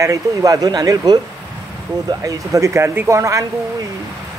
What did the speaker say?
Itu iwadun anil budai sebagai ganti konoan kuwi.